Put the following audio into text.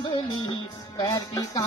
पैर।